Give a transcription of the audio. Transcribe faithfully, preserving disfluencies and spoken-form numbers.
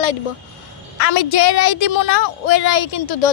দিব। আমি যে রায় দিব না ওই রায় কিন্তু।